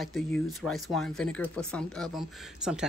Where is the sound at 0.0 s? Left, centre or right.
Centre.